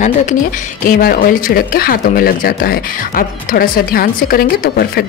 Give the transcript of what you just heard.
रखनी है, कई बार ऑयल छिड़क के हाथों में लग जाता है। आप थोड़ा सा ध्यान से करेंगे तो परफेक्ट।